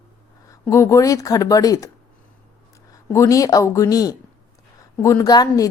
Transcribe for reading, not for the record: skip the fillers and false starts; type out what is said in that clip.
गुळगुळीत खडबडीत, गुणी अवगुणी, गुणगान.